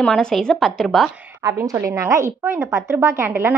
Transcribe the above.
Size 10 ரூபா அப்படின்னு சொல்லியிருந்தாங்க. இப்போ இந்த 10 ரூபா கேண்டிலை நான்